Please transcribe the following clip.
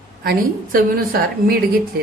आणि चवीनुसार मीठ घेतले.